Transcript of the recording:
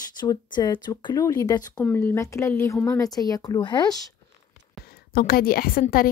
توكلوا وليداتكم الماكلة اللي هما ما تياكلوهاش. Donc هذه أحسن طريقه.